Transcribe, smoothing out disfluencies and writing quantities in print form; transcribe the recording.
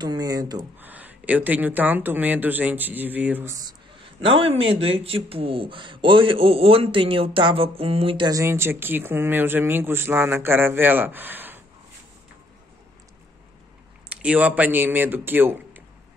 Medo. Eu tenho tanto medo, gente, de vírus. Não é medo, é tipo... Hoje, ontem eu tava com muita gente aqui, com meus amigos lá na Caravela. E eu apanhei medo que eu...